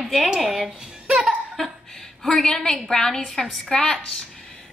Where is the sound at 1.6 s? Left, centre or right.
Centre.